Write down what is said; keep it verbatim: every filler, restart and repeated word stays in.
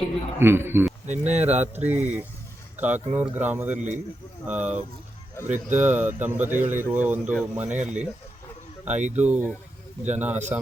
ಹ್ಮ್ ಹ್ಮ್ ನಿನ್ನೆ ರಾತ್ರಿ ಕಾಕನೂರ್ ಗ್ರಾಮದಲ್ಲಿ ಆ, ವೃದ್ಧ ದಂಪತಿಗಳಿರುವ ಒಂದು ಮನೆಯಲ್ಲಿ ಐದು ಜನ.